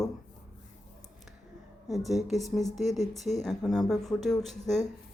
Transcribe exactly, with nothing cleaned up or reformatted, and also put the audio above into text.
এই যে কিশমিশ দিয়ে দিচ্ছি, এখন আবার ফুটে উঠেছে।